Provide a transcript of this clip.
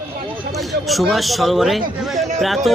Subhash সরোবরে প্রাত।